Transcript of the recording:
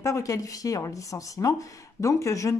Pas requalifié en licenciement, donc je ne